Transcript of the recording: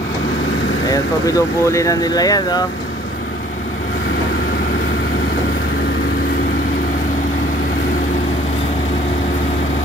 Ayan po, binubuli na nila yan, oh.